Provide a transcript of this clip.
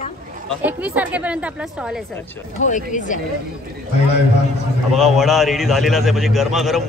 21 तारखेपर्यंत आपला स्टॉल आहे सर. हो, 21 जानेवारी. हा बघा, वडा रेडी झालेलाच आहे, म्हणजे गरमागरम.